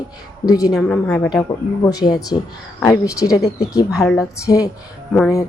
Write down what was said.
দুজনে আমরা মা বেটা বসে আছি। আর বৃষ্টিটা দেখতে কি ভালো লাগছে, মনে।